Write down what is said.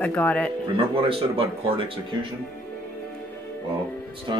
I got it. Remember what I said about card execution? Well, it's time.